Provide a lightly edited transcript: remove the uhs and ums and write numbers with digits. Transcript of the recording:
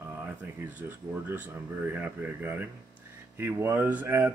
I think he's just gorgeous. I'm very happy I got him. He was at